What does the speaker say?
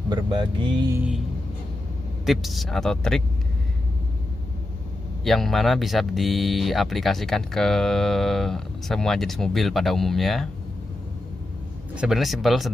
Berbagi tips atau trik yang mana bisa diaplikasikan ke semua jenis mobil pada umumnya. Sebenarnya simpel.